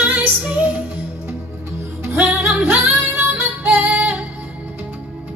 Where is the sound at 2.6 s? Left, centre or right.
Right.